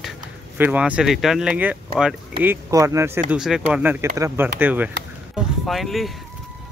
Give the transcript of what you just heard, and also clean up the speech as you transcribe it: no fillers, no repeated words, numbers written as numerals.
फिर वहाँ से रिटर्न लेंगे और एक कॉर्नर से दूसरे कॉर्नर की तरफ बढ़ते हुए। तो फाइनली।